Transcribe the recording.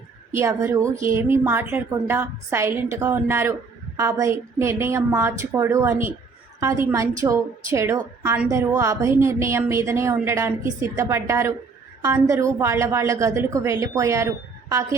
ఎవరు ఏమీ మాట్లాడకుండా సైలెంట్గా ఉన్నారు. అభయ్ నిర్ణయం మార్చుకోడు అని. అది మంచో చెడో అందరూ అభయ్ నిర్ణయం మీదనే ఉండడానికి సిద్ధపడ్డారు. అందరూ వాళ్ళ వాళ్ళ గదులకు వెళ్ళిపోయారు. అఖిల్.